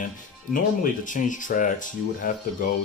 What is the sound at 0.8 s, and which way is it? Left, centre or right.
Speech, left.